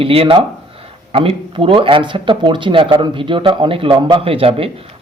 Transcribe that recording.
মিলিয়ে নাও। আমি পুরো অ্যান্সারটা পড়ছি না, কারণ ভিডিওটা অনেক লম্বা হয়ে যাবে।